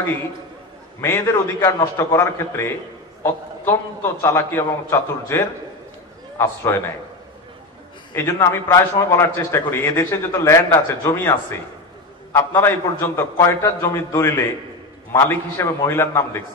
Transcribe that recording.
মেয়েদের অধিকার নষ্ট করার ক্ষেত্রে অত্যন্ত চালাকি এবং চাতুর্যের আশ্রয় নেয়। এই জন্য আমি প্রায় সময় বলার চেষ্টা করি, এদেশে যত ল্যান্ড আছে, জমি আছে, আপনারা এই পর্যন্ত কয়টা জমির দলিলে মালিক হিসেবে মহিলার নাম দেখছেন?